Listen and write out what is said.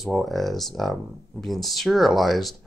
Well as being serialized.